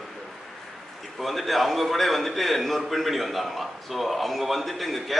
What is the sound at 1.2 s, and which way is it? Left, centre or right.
A man's voice, centre.